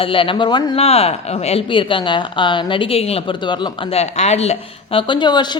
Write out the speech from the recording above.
அதில் number 1னா LP இருக்காங்க. நடிகைகளை பொறுத்த வரலும் அந்த ஆடில் கொஞ்சம் வருஷம்.